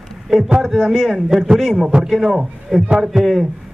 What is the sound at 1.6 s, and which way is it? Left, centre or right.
A man's voice, centre.